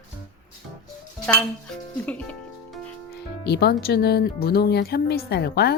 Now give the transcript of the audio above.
짠! 이번 주는 무농약 현미쌀과